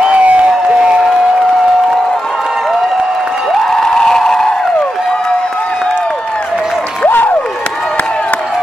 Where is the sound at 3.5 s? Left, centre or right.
Centre.